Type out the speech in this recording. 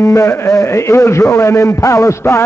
Israel and in Palestine.